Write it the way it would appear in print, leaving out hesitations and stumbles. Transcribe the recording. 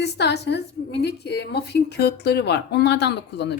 İsterseniz minik muffin kağıtları var. Onlardan da kullanabilirsiniz.